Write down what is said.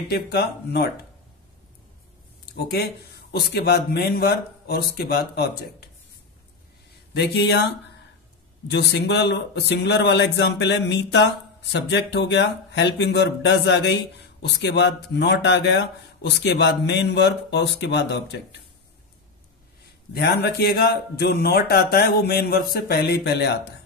का not, okay, उसके बाद मेन वर्ब और उसके बाद ऑब्जेक्ट। देखिए यहां जो सिंगुलर वाला एग्जाम्पल है, मीता सब्जेक्ट हो गया, helping verb does आ गई, उसके बाद नॉट आ गया, उसके बाद मेन वर्ब और उसके बाद ऑब्जेक्ट। ध्यान रखिएगा जो नॉट आता है वो मेन वर्ब से पहले ही पहले आता है।